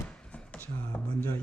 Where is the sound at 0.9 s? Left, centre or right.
Left.